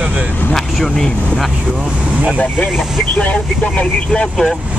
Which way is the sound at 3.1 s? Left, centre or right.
Left.